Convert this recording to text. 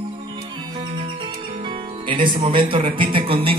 En ese momento repite conmigo.